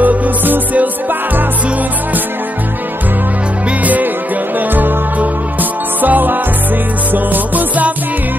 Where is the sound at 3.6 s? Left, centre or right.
Right.